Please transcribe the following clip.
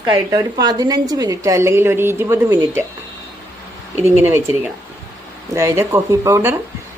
ആയിട്ട് ഒരു 15 മിനിറ്റ് അല്ലെങ്കിൽ ഒരു 20 മിനിറ്റ് ഇതിങ്ങനെ വെച്ചിരിക്കണം. അതായത് കോഫി പൗഡർ.